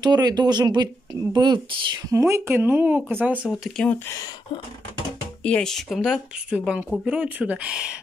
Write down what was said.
Который должен быть мойкой, но оказался вот таким вот ящиком, да, пустую банку уберу отсюда.